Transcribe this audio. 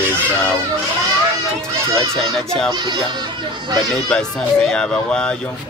Ezaawo tebakyalina kyakulya, baneighbors nze yabawaayo.